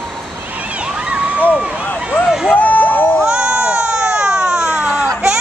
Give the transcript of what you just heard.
Wow!